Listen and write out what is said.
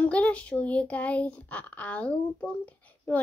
I'm gonna show you guys an album. No,